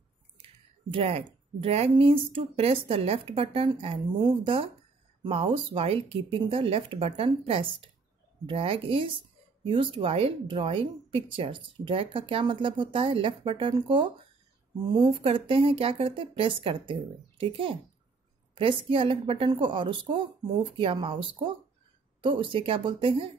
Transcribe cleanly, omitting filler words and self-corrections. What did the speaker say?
Drag. Drag means to press the left button and move the mouse while keeping the left button pressed. Drag is used while drawing pictures. Drag का क्या मतलब होता है? Left button को move करते हैं, क्या करते हैं? प्रेस करते हुए, ठीक है। प्रेस किया लेफ्ट बटन को और उसको मूव किया माउस को, तो उसे क्या बोलते हैं?